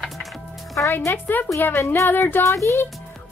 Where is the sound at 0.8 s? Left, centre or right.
Left.